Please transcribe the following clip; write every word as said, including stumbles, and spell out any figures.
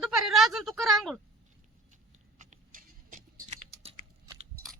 दुपारी राजून तू कर आंघोळ.